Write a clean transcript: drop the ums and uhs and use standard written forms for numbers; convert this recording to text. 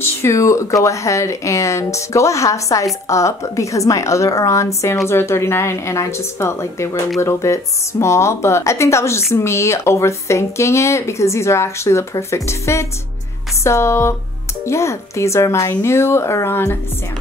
To go ahead and go a half size up because my other Aran sandals are 39 and I just felt like they were a little bit small, but I think that was just me overthinking it because these are actually the perfect fit. So yeah, these are my new Aran sandals.